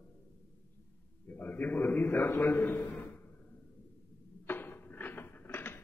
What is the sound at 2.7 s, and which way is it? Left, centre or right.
Speech, left.